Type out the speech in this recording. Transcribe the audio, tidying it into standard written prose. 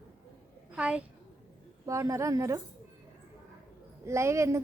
Hi, బాగున్నారా అందరూ? Live ఎందుకు?